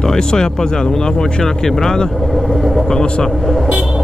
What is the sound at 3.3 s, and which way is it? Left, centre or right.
Speech, centre.